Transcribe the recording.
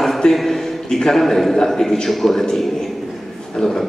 Arte di caramella e di cioccolatini. Allora,